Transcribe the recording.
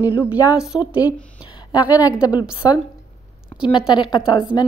لوبيا sautée غير هكذا بالبصل كيما الطريقة تاع زمان.